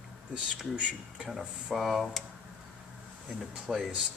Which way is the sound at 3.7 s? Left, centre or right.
Centre.